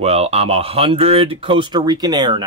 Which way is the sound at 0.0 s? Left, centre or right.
Right.